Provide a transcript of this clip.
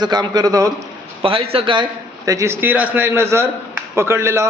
काम करत आहोत. पाहायचं काय? त्याची स्थिर असणारी नजर, पकडलेला.